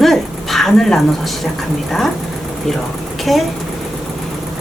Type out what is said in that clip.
반을 나눠서 시작합니다. 이렇게.